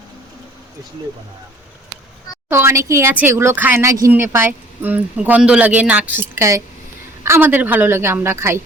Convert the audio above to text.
इसलिए बनाया। তো অনেকেই আছে এগুলো খায় না, ঘিন্নে পায়, গন্ধ লাগে, নাক ছিটকায়। আমাদের ভালো লাগে, আমরা খাই।